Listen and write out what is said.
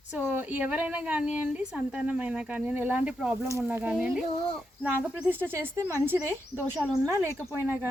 So ఎవరైనా కానివ్వండి, సంతానమైనా కానివ్వండి, ఎలాంటి ప్రాబ్లం ఉన్నా కానివ్వండి, నాగప్రతిష్ఠ చేస్తే మంచిదే, దోషాలు ఉన్నా లేకపోయినా.